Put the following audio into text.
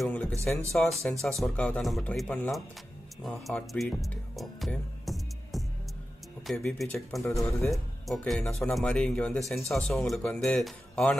உங்களுக்கு sensors work ஆகுதா நம்ம ட்ரை பண்ணலாம். Heart beat, okay, BP check பண்ணுறது வருது. ஓகே, நான் சொன்ன மாதிரி இங்கே வந்து சென்சார்ஸும் உங்களுக்கு வந்து ஆன்.